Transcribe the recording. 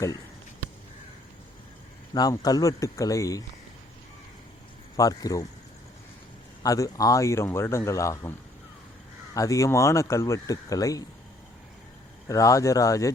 நாம் கல்வெட்டுக்களை பார்க்கிறோம். அது 1000 வருடங்களாகும். அதிகமான கல்வெட்டுக்களை ராஜராஜ.